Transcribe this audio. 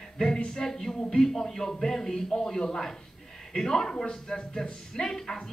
Then he said, you will be on your belly all your life. In other words, the snake has